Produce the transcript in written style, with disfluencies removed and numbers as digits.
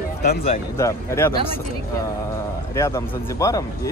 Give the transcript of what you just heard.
В Танзании, да. Рядом с Занзибаром.